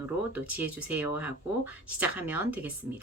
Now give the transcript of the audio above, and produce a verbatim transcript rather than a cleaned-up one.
또 지혜 주세요 하고 시작하면 되겠습니다.